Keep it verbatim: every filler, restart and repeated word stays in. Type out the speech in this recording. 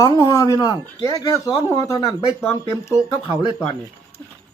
องห่อพี่น้องแกะแค่สองห่อเท่านั้นใบตองเต็มโต๊ะกับเขาเลยตอนนี้